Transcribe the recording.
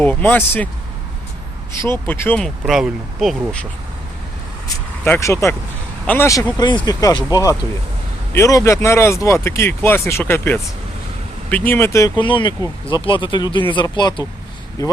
Масі. Що, по чому? Правильно, по грошах. Так що так. А наших українських, кажу, багато є. І роблять на раз-два такі класні, що капець. Піднімете економіку, заплатите людині зарплату. І